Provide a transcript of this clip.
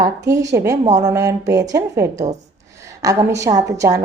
প্রার্থী হিসেবে মনোনয়ন পেয়েছেন ফেরদৌস। আগামী 7 জানুয়ারি।